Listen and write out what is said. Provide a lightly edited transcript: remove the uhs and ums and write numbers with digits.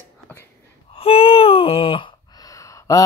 Okay.